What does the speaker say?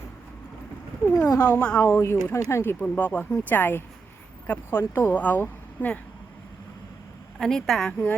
หื้อเฮามาเอาอยู่ ทั้งๆ ตี้เปิ้นบอกว่าหื้อจ่ายกับคอนโตเอาเนี่ย อันนี้ต้าเฮือ